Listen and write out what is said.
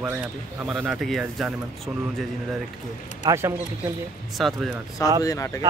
हमारा यहाँ पे हमारा नाटक ही आज जाने मन सोनू रुंजे जी ने डायरेक्ट किया। आज शाम को कितने बजे? 7 बजे नाटक। 7 बजे नाटक है।